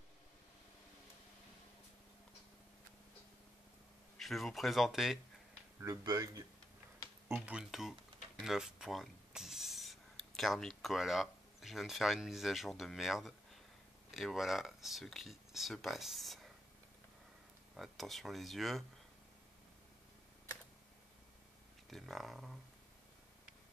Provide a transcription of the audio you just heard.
Je vais vous présenter le bug Ubuntu 9.10 Karmic Koala. Je viens de faire une mise à jour de merde et voilà ce qui se passe. Attention les yeux. Je démarre.